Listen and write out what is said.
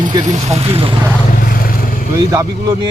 দিনকে দিন সংকীর্ণ হয়ে যাচ্ছে। তো এই দাবিগুলো নিয়ে।